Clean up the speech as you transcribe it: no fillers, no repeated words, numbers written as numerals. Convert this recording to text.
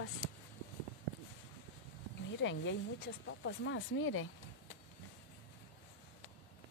Miren, y hay muchas papas más, miren.